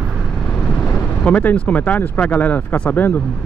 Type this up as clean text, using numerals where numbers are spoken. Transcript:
Comenta aí nos comentários pra galera ficar sabendo.